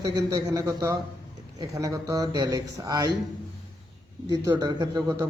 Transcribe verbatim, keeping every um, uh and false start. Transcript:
কিন্তু এখানে কত এখানে কত del x I, দ্বিতীয়টার ক্ষেত্রে কত?